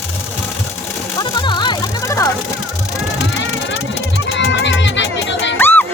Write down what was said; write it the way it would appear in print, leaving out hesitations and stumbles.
কত কত?